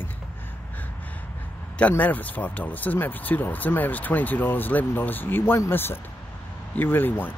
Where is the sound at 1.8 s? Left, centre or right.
Centre.